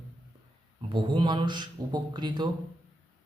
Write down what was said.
বহু মানুষ উপকৃত।